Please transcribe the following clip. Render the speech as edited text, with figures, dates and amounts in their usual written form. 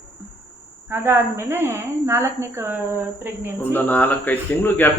ಅದಾದಮೇಲೆ ನಾಲ್ಕನೇ ಪ್ರೆಗ್ನೆನ್ಸಿ. ಒಂದು 4-5 ತಿಂಗಳು ಗ್ಯಾಪ್.